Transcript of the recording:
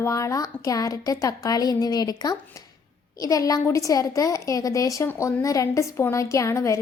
സവാള, ക്യാരറ്റ്, തക്കാളി എന്നിവ എടുക്കാം. ഇതെല്ലാം കൂടി ചേർത്ത് ഏകദേശം 1-2 സ്പൂണൊക്കെയാണ് വരുന്നത്.